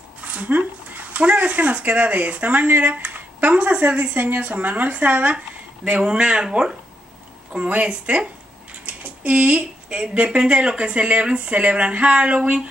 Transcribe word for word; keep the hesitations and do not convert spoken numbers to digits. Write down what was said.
Uh-huh. Una vez que nos queda de esta manera, vamos a hacer diseños a mano alzada de un árbol como este. Y eh, depende de lo que celebren, si celebran Halloween.